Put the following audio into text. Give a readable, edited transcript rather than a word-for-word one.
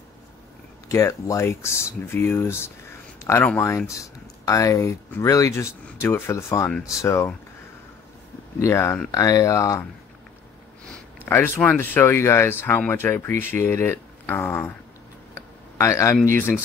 get likes, views. I don't mind. I really just do it for the fun. So yeah, I just wanted to show you guys how much I appreciate it. I'm using